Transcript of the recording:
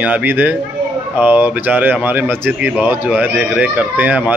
आबिद है और बेचारे हमारे मस्जिद की बहुत जो है देख रेख करते हैं। हमारे।